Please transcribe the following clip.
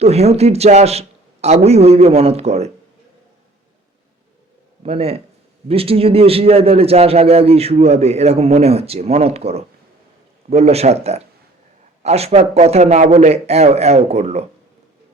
তো হেঁউতির চাষ আগুই হইবে মনত করে। মানে বৃষ্টি যদি এসে যায় তাহলে চাষ আগে আগেই শুরু হবে এরকম মনে হচ্ছে, মনত করো, বলল সাত্তার। আশফাক কথা না বলে অ্যাও অ্যাও করলো।